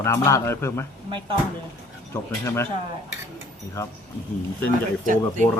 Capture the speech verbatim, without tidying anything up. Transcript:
น้ำราดอะไรเพิ่มไหม ไม่ต้องเลย จบเลยใช่ไหม ใช่ นี่ครับอื้อหือเส้นใหญ่โฟแบบโบ